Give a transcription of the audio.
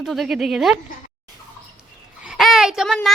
তোদেরকে দেখে দেখ। এই তোমার নাম।